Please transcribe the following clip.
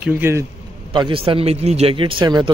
क्योंकि पाकिस्तान में इतनी जैकेट्स हैं, मैं तो।